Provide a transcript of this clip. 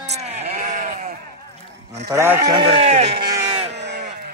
ಒಂಥರ ಚಂದ ಇರ್ತದೆ.